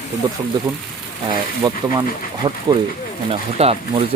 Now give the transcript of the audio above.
তো দর্শক দেখুন, বর্তমান হট করে মানে হঠাৎ মরিচের।